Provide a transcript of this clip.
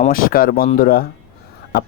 নমস্কার বন্ধুরা।